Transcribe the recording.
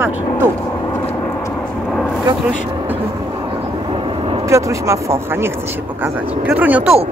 Patrz, tu. Piotruś. Piotruś ma focha, nie chce się pokazać. Piotruniu, tu!